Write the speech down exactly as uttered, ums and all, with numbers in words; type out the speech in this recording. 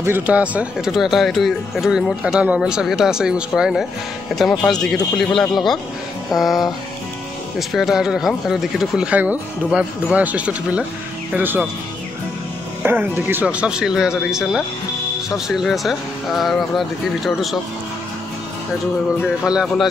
চাবি দুটা আছে। এইটোতো এটা, এইটো এইটো ৰিম'ট এটা, নৰ্মেল চাবি এটা আছে, ইউজ কৰাই নাই। এতিয়া মই ফাৰ্ষ্ট ডিকিটো খুলি পেলাই আপোনালোকক স্পেয়াৰ টায়াৰটো দেখাম। এইটো ডিকিটো খোল খাই গ'ল, দুবাৰ দুবাৰ চুইচটো টিপিলে। এইটো চাওক, ডিকি চাওক, চব চিল হৈ আছে, দেখিছে নে? চব চিল হৈ আছে। আৰু আপোনাৰ ডিকিৰ ভিতৰতো চাওক, এইটো হৈ গ'লগৈ। এইফালে আপোনাৰ।